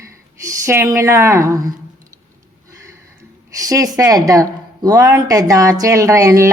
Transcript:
Seminar. She said, "Won't the children